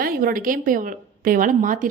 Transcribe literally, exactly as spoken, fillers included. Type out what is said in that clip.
இவரோட game play பிளேவால் மாற்றி.